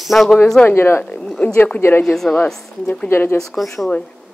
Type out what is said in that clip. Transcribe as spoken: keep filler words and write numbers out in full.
Ntabwo bizongera, ngiye kugerageza basi, ngiye kugerageza uko nshoboye.